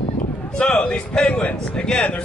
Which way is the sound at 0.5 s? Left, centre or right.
Left.